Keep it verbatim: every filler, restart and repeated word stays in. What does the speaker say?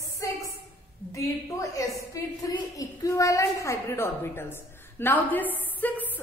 Six d two s p three equivalent hybrid orbitals. Now this six.